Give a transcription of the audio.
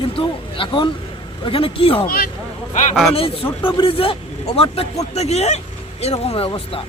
কিন্তু এখন ওইখানে কি হবে? এই ছোট্ট ব্রিজে ওভারটেক করতে গিয়ে এরকম অবস্থা।